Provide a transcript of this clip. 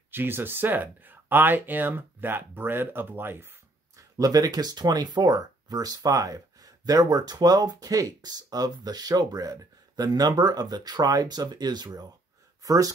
Jesus said, I am that bread of life. Leviticus 24, verse 5. There were 12 cakes of the showbread, the number of the tribes of Israel. 1